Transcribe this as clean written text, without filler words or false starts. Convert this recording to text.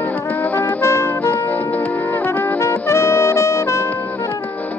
(no speech)